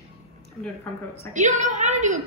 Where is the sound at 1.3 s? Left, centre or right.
Centre.